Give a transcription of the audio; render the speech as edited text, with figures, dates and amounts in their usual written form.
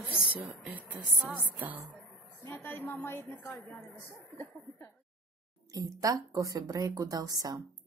Все это создал. Итак, кофе-брейк удался.